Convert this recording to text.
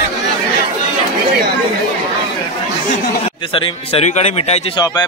ते सर्वीकडे मिठाईचे शॉप आहे.